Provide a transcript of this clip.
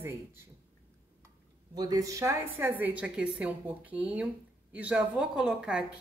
Azeite. Vou deixar esse azeite aquecer um pouquinho e já vou colocar aqui.